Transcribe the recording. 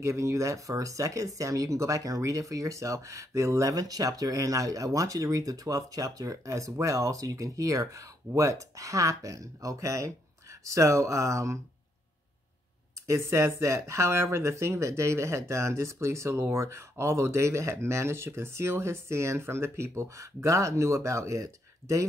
Giving you that first. 2 Samuel, you can go back and read it for yourself, the 11th chapter, and I want you to read the 12th chapter as well so you can hear what happened, okay? So it says that, however, the thing that David had done displeased the Lord. Although David had managed to conceal his sin from the people, God knew about it. David